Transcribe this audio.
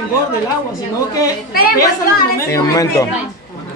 Engorda el agua, sino que pesa en el momento. En el momento.